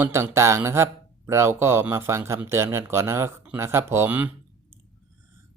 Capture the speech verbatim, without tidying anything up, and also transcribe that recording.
ต่างๆนะครับ เราก็มาฟังคำเตือนกันก่อนนะครับผม